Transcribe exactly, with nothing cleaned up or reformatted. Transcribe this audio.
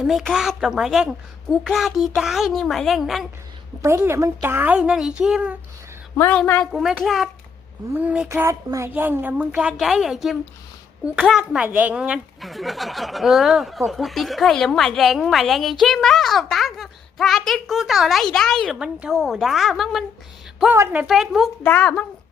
ไม่คลาดหรอกมาแรงกูคลาดดีตายนี่มาแรงนั่นเป็นแล้วมันตายนั่นไอ้ชิม ไม่ไม่กูไม่คลาดมึงไม่คลาดมาแรงนะมึงคลาดได้ไอ้ชิม กูคลาดมาแรงงั้น เออพอกูติดไข่แล้วมาแรงมาแรงไอ้ชิมมาเอาตังค์ค่าติดกูต่อไรได้หรือมันโทรด่ามั้งมันโพสต์ในเฟซบุ๊กด่ามั้ง